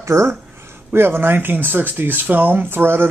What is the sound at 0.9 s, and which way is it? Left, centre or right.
Speech, right.